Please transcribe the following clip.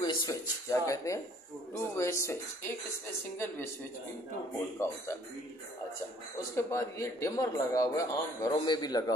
वे switch, क्या कहते हैं? Two way switch. एक इसमें single way switch भी 2 पोल का होता है। अच्छा, उसके बाद ये डिमर लगा हुआ है, आम घरों में भी लगा।